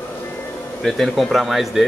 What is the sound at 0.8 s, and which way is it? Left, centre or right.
Speech, centre.